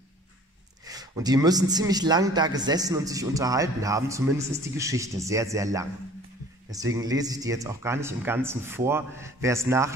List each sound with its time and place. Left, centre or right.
0.8 s a man's voice: centre